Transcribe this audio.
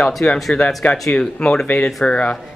Too, I'm sure that's got you motivated for